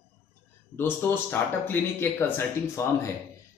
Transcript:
दोस्तों, startup clinic एक consulting firm है।